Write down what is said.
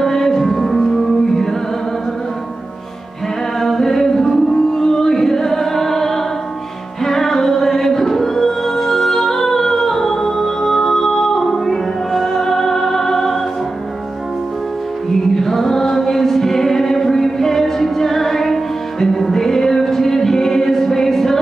Hallelujah, hallelujah, hallelujah. He hung his head and prepared to die, then lifted his face.